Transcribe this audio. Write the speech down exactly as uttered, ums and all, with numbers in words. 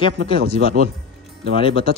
Kép nó kết hợp reverb luôn. Để vào đây bật tắt.